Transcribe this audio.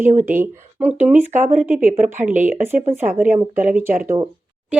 होते, मग तुम्हीच का बरं ते पेपर फाडले, असे पण सागर या मुक्ताला विचारतो. ते.